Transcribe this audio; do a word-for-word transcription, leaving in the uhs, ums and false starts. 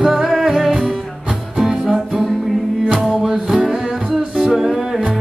Thing. Seems like for me always ends the same.